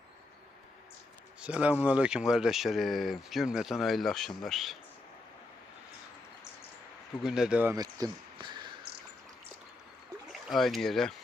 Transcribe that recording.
Selamun aleyküm kardeşlerim. Cümleten hayırlı akşamlar. Bugün de devam ettim. Aynı yere.